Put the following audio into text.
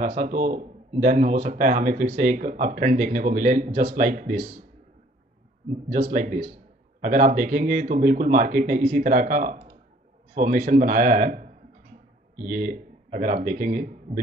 सा, तो then हो सकता है हमें फिर से एक अप ट्रेंड देखने को मिले, just like this, just like this. अगर आप देखेंगे तो बिल्कुल मार्केट ने इसी तरह का फॉर्मेशन बनाया है। ये अगर आप देखेंगे।